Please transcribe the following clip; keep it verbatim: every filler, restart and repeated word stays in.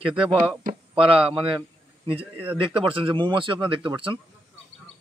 খেতে পারা মানে নিজে দেখতে পাচ্ছেন যে মৌমাছি আপনারা দেখতে পাচ্ছেন।